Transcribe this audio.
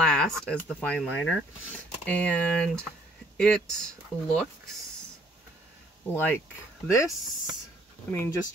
Last as the Fineliner, and it looks like this. I mean, just